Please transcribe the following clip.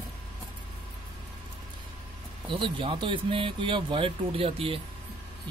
दोस्तों या तो इसमें कोई अब वायर टूट जाती है।